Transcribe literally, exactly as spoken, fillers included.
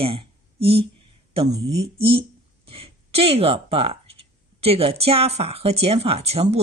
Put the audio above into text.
一等于一。这个把这个加法和减法全部。